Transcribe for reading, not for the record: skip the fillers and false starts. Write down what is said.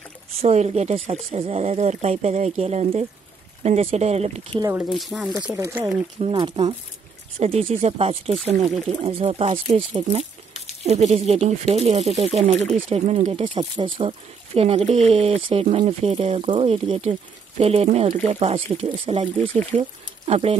So you'll get a success. அதாவது ஒரு pipe எதை வைக்கையில் வந்து இந்த சைடு வரையில இப்படி கீழே விழுந்துச்சுன்னா அந்த சைடு வச்சு அது நிற்கும்னு அர்த்தம். So this is a positive and negative. So positive statement, if it is getting fail, you have to take a negative statement and get a success. So if a negative statement, if it go, it get failure, may it get positive. So like this, if you apply.